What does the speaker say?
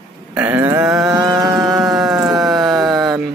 And.